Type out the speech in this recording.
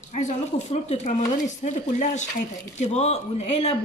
عايزه أقول لكم فروتة رمضان السنة دي كلها شحاته، الطباق والعلب.